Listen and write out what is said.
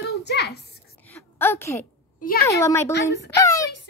Little desks. Okay. Yeah, I love my balloon. Bye.